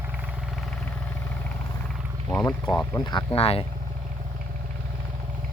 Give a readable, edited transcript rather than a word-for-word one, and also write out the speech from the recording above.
หัวมันกรอบมันหักง่าย